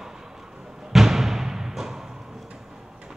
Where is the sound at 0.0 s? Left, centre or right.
Centre.